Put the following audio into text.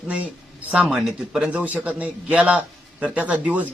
नाही, सामान्य तिथपर्यंत जाऊ शकत नाही. गेला तर त्याचा दिवस.